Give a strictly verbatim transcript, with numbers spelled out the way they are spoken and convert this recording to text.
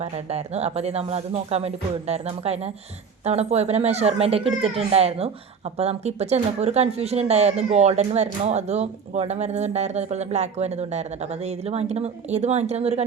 പറഞ്ഞിട്ടുണ്ടായിരുന്നു. അപ്പോൾ അത് നമ്മളത് നോക്കാൻ വേണ്ടി പോയിട്ടുണ്ടായിരുന്നു. നമുക്ക് അതിനെ തവണ പോയപ്പോൾ മെഷർമെന്റ് ഒക്കെ എടുത്തിട്ടുണ്ടായിരുന്നു. അപ്പോൾ നമുക്ക് ഇപ്പോൾ ചെന്നപ്പോൾ ഒരു കൺഫ്യൂഷൻ ഉണ്ടായിരുന്നു, ഗോൾഡൻ വരണോ അതോ ഗോൾഡൻ വരുന്നതുണ്ടായിരുന്നു, അതുപോലെ തന്നെ ബ്ലാക്ക് വരുന്നതുണ്ടായിരുന്നു കേട്ടോ. അപ്പോൾ അത് ഏതിൽ വാങ്ങിക്കണം ഏത് വാങ്ങിക്കണം എന്നൊരു.